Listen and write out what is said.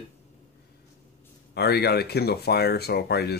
I already got a Kindle Fire, so I'll probably just